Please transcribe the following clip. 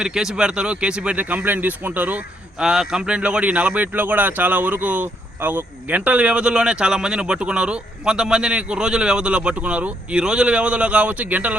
మీరు కేసు పెడతారు, కేసు పెడితే కంప్లైంట్ తీసుకుంటారు. కంప్లైంట్లో కూడా ఈ 41లో కూడా చాలా వరకు గంటల వ్యవధిలోనే చాలా మందిని పట్టుకున్నారు, కొంతమందిని రోజుల వ్యవధిలో పట్టుకున్నారు. ఈ రోజుల వ్యవధిలో కావచ్చు, గంటల